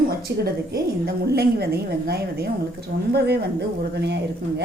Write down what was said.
வச்சுக்கிறதுக்கு இந்த முள்ளங்கி விதையும் வெங்காய விதையும் உங்களுக்கு ரொம்பவே வந்து உறுதுணையாக இருக்குங்க.